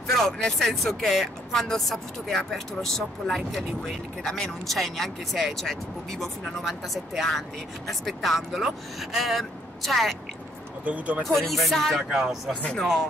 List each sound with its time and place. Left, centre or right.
0.0 s speech: centre
10.9 s speech: right
11.3 s speech: centre
12.1 s speech: centre